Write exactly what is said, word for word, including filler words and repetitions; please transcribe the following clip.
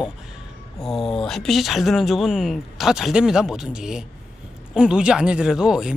어, 햇빛이 잘 드는 집은 다 잘 됩니다. 뭐든지. 꼭 노지 아니더라도.